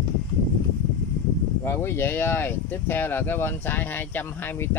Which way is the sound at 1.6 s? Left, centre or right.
Left.